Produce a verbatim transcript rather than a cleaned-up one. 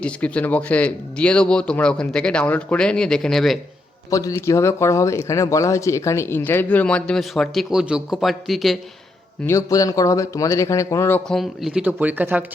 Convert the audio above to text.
Description বক্সে দিয়ে দেবো, তোমরা ওখান থেকে ডাউনলোড করে নিয়ে দেখে নেবে। পদ্ধতি কীভাবে করা হবে, এখানে বলা হয়েছে এখানে ইন্টারভিউয়ের মাধ্যমে সঠিক ও যোগ্য প্রার্থীকে নিয়োগ প্রদান করা হবে। তোমাদের এখানে কোনো রকম লিখিত পরীক্ষা থাকছে।